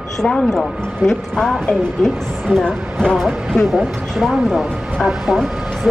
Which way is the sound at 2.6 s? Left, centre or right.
Left.